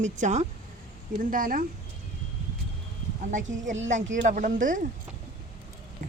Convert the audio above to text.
மிச்சம் இருந்தாலும் அன்னைக்கு எல்லாம் கீழே விழுந்து.